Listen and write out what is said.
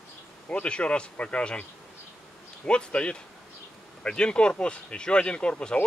Вот еще раз покажем. Вот стоит один корпус, еще один корпус, а